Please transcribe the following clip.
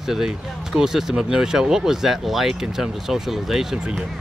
To the school system of New Rochelle. What was that like in terms of socialization for you?